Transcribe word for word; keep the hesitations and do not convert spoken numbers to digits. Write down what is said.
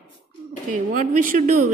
Okay, what we should do?